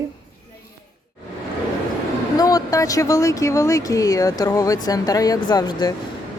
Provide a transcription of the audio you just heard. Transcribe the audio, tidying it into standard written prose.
Ну, от наче великий-великий торговий центр, як завжди.